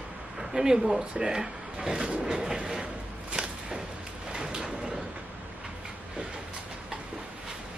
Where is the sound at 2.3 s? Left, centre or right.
Centre.